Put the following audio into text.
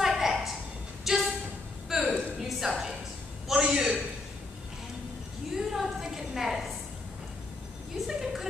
Like that. Just boom, new subject. What are you? And you don't think it matters. You think it could